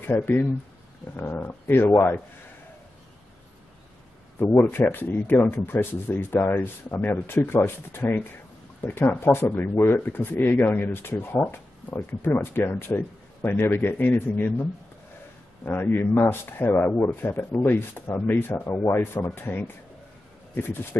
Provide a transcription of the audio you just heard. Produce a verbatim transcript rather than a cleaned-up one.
Tap in. Uh, either way, the water taps that you get on compressors these days are mounted too close to the tank. They can't possibly work because the air going in is too hot. I can pretty much guarantee they never get anything in them. Uh, you must have a water tap at least a metre away from a tank if you suspect.